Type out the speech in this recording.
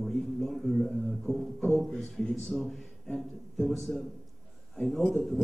Or even longer co-breastfeeding. So, and there was a, I know that the